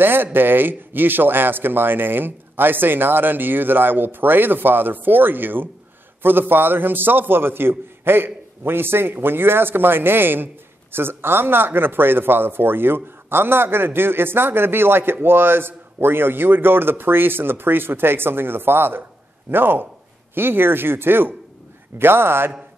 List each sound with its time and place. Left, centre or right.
0.0 s a man's voice: right